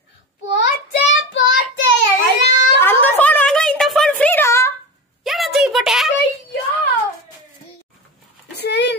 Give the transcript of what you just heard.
போச்சே போச்சே எல்லாம். அந்த போன் வாங்கல, இந்த போன் ஃப்ரீடா. ஏடா தூக்கி போட்டே? ஐயோ. சரி.